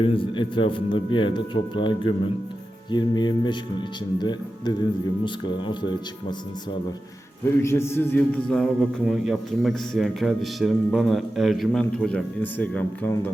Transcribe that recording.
Evinizin etrafında bir yerde toprağa gömün. 20-25 gün içinde dediğiniz gibi muskaların ortaya çıkmasını sağlar. Ve ücretsiz yıldızname bakımı yaptırmak isteyen kardeşlerim bana Ercüment Hocam Instagram kanalından.